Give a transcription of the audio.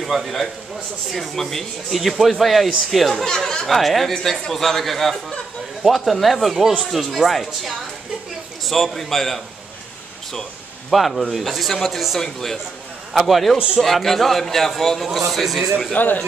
Sirvo à direita, sirvo-me a mim. E depois vai à esquerda. Ah, é? E tem que pousar a garrafa. Water never goes to the right. Só a primeira pessoa. Bárbaro isso. Mas isso é uma tradição inglesa. Agora, eu sou a melhor. Em casa da minha avó nunca se fez isso, por exemplo.